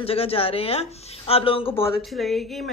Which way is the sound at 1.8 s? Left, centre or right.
Centre.